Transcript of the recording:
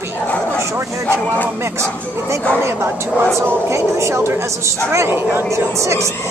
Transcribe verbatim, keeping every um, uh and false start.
A little short-haired Chihuahua mix, we think only about two months old, came to the shelter as a stray on June sixth.